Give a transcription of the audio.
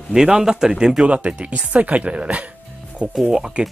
値段だったり伝票だったりって一切書いてないんだね。ここを開け